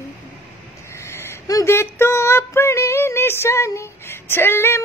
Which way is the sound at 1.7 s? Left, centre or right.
Left.